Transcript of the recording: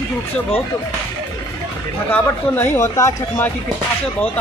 रूप से बहुत थकावट तो नहीं होता, छठ माँ की कृपा से बहुत।